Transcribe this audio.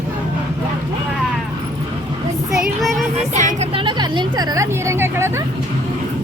Tanker ತಗೊಂಡೋಗಿ ಅಲ್ಲಿ ನಿಲ್ಸಾರಲ್ಲ, ನೀರ್ ಹೆಂಗ ಹಾಕೊಳ್ಳೋದು?